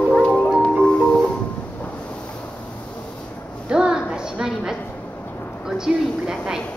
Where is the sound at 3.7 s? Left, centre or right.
Centre.